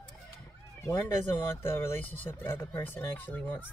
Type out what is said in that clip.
One doesn't want the relationship, the other person actually wants.